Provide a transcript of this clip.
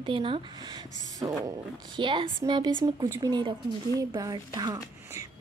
देना। So yes, मैं अभी इसमें कुछ भी नहीं रखूँगी, बट हाँ।